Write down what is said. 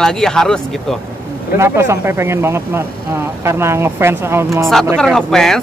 Lagi ya harus gitu. Kenapa sampai pengen banget, Mar? Karena ngefans sama mereka Satu karena ngefans.